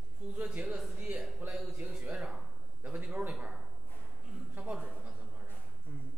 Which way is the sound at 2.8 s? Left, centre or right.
Right.